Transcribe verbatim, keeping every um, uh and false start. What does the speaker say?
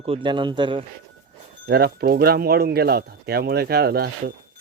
कुदल्यानंतर जरा प्रोग्राम वाढून गेला होता, त्यामुळे काय झालं असं.